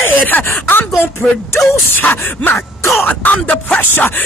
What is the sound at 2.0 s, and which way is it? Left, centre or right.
Speech, left.